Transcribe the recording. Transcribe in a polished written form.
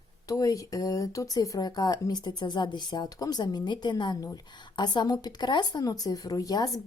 Ту цифру, яка міститься за десятком, замінити на 0. А саму підкреслену цифру я